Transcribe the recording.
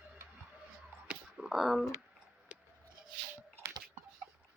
Tamam.